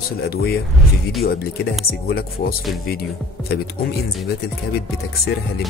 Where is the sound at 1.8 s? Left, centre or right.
Left.